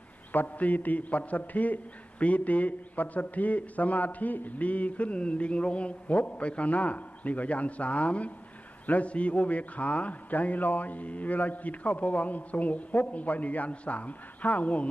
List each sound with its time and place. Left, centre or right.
0.3 s a man's voice: left